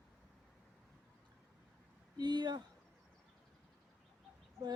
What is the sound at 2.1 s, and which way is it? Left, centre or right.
Speech, right.